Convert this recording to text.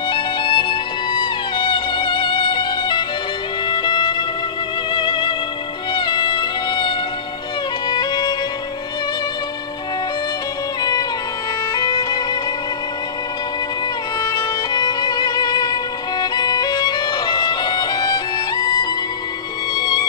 (no speech)